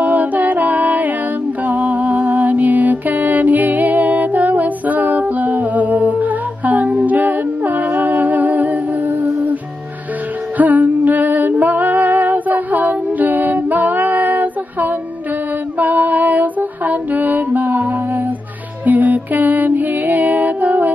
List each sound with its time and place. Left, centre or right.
0.0 s music: right
10.6 s music: right